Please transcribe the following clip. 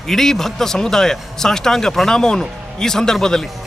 ಇಡೀ ಭಕ್ತ ಸಮುದಾಯ ಸಾಷ್ಟಾಂಗ ಪ್ರಣಾಮವನ್ನು ಈ ಸಂದರ್ಭದಲ್ಲಿ.